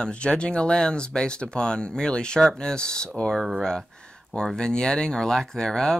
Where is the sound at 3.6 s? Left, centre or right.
Centre.